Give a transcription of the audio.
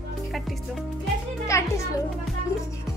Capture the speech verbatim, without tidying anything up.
काटिस्लो। काटिस्लो।